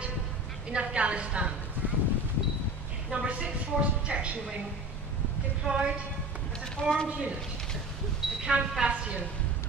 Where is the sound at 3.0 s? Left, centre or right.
Right.